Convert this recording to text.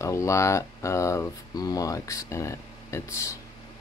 A lot of marks in it. It's